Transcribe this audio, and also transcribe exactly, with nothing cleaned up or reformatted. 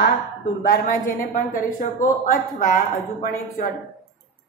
ટૂલબારમાં જઈને પણ કરી શકો અથવા હજુ પણ એક શોર્ટ.